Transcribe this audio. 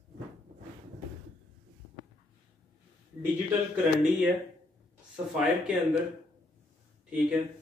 Digital करंडी है sapphire के अंदर, ठीक है।